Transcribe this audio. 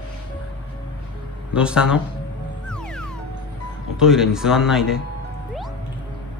どうしたの？おトイレに座んないで。